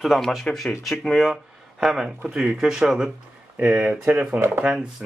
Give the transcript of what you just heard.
Kutudan başka bir şey çıkmıyor. Hemen kutuyu köşe alıp telefonun kendisini